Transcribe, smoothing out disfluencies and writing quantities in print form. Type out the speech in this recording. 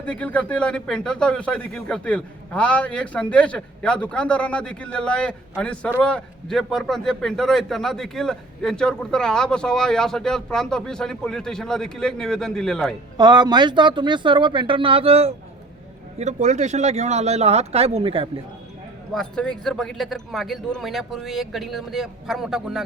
देखील करतील आणि पेंटरचा व्यवसाय देखील करतील. हा एक संदेश या दुकानदारांना देखील दिलेला आहे आणि सर्व जे परप्रांतीय पेंटर आहेत त्यांना देखील यांच्यावर कुठेतरी आळा बसावा यासाठी आज प्रांत ऑफिस आणि पोलीस स्टेशनला देखील एक निवेदन दिलेलं आहे. महेशदा, तुम्ही सर्व पेंटरना आज इथं पोलीस स्टेशनला घेऊन आलेला आहात, काय भूमिका आहे आपली? वास्तविक जर बघितलं तर मागील 2 महिन्यापूर्वी एक गडहिंग्लजमध्ये फार मोठा गुन्हा.